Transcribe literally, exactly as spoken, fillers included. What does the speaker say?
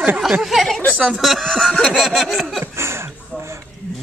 Okay. Something.